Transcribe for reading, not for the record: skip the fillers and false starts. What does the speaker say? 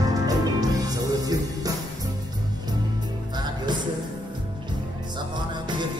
So if you find yourself someone to give.